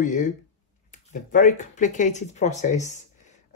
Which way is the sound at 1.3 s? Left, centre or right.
Left.